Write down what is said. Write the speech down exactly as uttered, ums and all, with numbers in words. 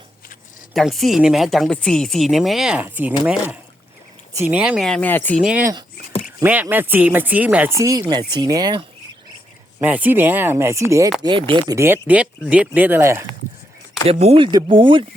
จังซี่นี่แม่จังไปสี่สี่นี่แม่สี่นี่แม่ สี่แม่แม่แม่สี่เนี่ย แม่แม่สี่แม่สี่แม่สี่แม่สี่เนี่ย แม่สี่เนี่ยแม่สี่เด็ดเด็ดเด็ดเด็ดเด็ดเด็ดเด็ดอะไร เดบูลเดบูล